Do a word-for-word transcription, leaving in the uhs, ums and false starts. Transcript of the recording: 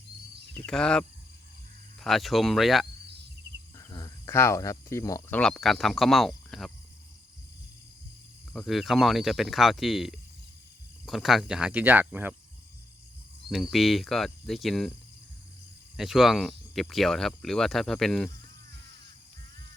สวัสดีครับ พาชมระยะ ข้าวนะครับที่เหมาะสำหรับการทำข้าวเม่านะครับ ก็คือข้าวเม่านี่จะเป็นข้าวที่ ค่อนข้างจะหากินยากนะครับ หนึ่งปีก็ได้กิน ในช่วงเก็บเกี่ยวนะครับ หรือว่าถ้าถ้าเป็น